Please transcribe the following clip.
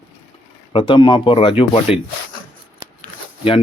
प्रथम महापौर राजीव पाटील यांनी.